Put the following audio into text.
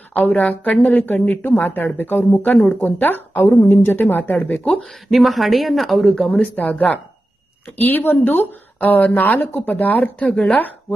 ಅವರ ಕಣ್ಣಲ್ಲಿ ಕಣ್ಣಿಟ್ಟು ಮಾತಾಡ್ಬೇಕು. ಅವ್ರ ಮುಖ ನೋಡ್ಕೊಂತ ಅವರು ನಿಮ್ ಜೊತೆ ಮಾತಾಡ್ಬೇಕು. ನಿಮ್ಮ ಹಣೆಯನ್ನ ಅವರು ಗಮನಿಸಿದಾಗ ಈ ಒಂದು 4 ಪದಾರ್ಥಗಳ.